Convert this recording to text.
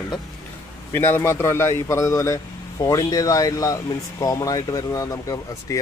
പിന്നെ അത് മാത്രമല്ല, ഈ പറഞ്ഞതുപോലെ ഫോർഡിന്റേതായുള്ള മീൻസ് കോമൺ ആയിട്ട് വരുന്ന നമുക്ക്.